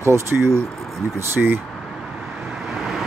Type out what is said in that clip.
Close to you, you can see.